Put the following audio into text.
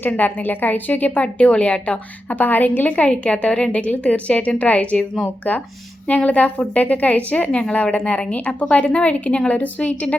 ഉണ്ടായിരുന്നില്ല. കഴിച്ചു നോക്കിയപ്പോൾ അടിപൊളിയാട്ടോ. അപ്പോൾ ആരെങ്കിലും കഴിക്കാത്തവരുണ്ടെങ്കിൽ തീർച്ചയായിട്ടും ട്രൈ ചെയ്ത് നോക്കുക. ഞങ്ങളിത് ആ ഫുഡൊക്കെ കഴിച്ച് ഞങ്ങൾ അവിടെ നിന്ന് ഇറങ്ങി. അപ്പോൾ വരുന്ന വഴിക്ക് ഞങ്ങളൊരു സ്വീറ്റിന്റെ